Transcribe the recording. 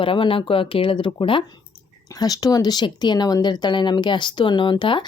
ವರವನ್ನು ಕೇಳಿದ್ರು ಕೂಡ ಅಷ್ಟು ಒಂದು ಶಕ್ತಿಯನ್ನು ಹೊಂದಿರ್ತಾಳೆ. ನಮಗೆ ಅಸ್ತು ಅನ್ನುವಂತಹ.